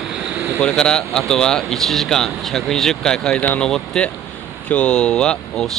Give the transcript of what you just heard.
これからあとは1時間120回階段を上って、今日はおし